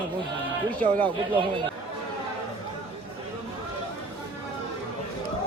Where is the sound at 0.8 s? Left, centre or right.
Centre.